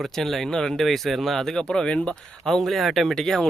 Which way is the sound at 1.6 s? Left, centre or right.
Left.